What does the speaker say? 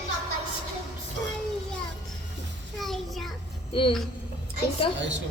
ఇంకా?